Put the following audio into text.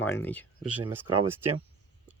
Режим яскравості.